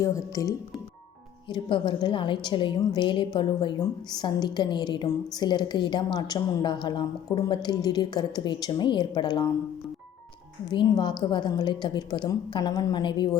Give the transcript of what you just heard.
உத்தியோகத்தில் இருப்பவர்கள் அலைச்சலையும் வேலை பளுவையும் சந்திக்க நேரிடும். சிலருக்கு இடமாற்றம் உண்டாகலாம். குடும்பத்தில் திடீர் கருத்து வேற்றுமை ஏற்படலாம். வீண் வாக்குவாதங்களை தவிர்ப்பதும் கணவன் மனைவி.